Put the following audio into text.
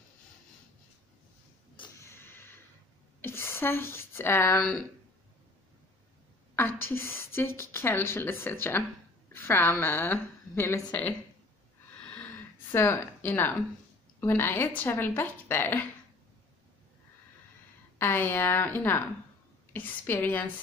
Exact artistic, cultural, etc. from military. So, you know, when I travel back there, I, you know, experience.